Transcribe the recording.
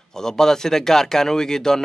Qodobada sida gaarkaan u eegi doona.